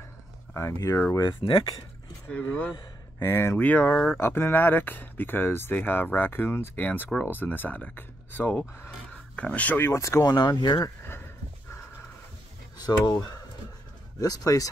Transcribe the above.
I'm here with Nick. Hey everyone. And we are up in an attic because they have raccoons and squirrels in this attic. So, kind of show you what's going on here. So, this place